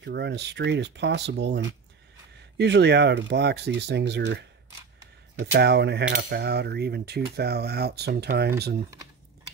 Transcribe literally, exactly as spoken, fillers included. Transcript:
To run as straight as possible, and usually out of the box these things are a thou and a half out or even two thou out sometimes, and